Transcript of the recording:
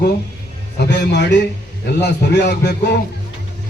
ಸಭೆ ಮಾಡಿ ಎಲ್ಲ ಸರ್ವೆ ಆಗಬೇಕು.